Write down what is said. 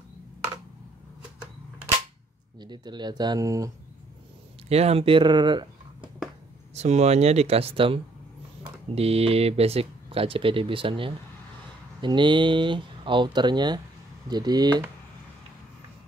Jadi terlihatan ya hampir semuanya di custom di basic KCPD Bisonnya. Ini outernya, jadi.